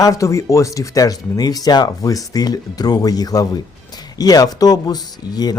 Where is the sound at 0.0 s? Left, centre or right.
Left.